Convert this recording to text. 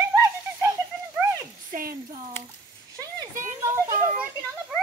Why did you just take it from the bridge? Sandball. Shannon, sandball working on the bridge.